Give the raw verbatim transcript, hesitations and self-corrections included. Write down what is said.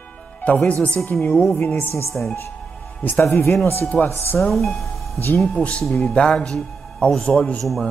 Talvez você que me ouve nesse instante está vivendo uma situação de impossibilidade aos olhos humanos.